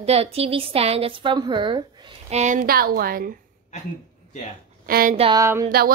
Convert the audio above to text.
The TV stand, that's from her. And that one. And yeah. And that